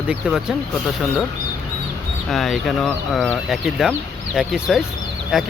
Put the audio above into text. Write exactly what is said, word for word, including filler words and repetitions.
দেখতে পাচ্ছেন কত সুন্দর। হ্যাঁ, এখানেও একই দাম, একই সাইজ, একই।